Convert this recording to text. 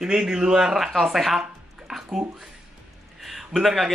Ini di luar akal sehat aku. Bener nggak?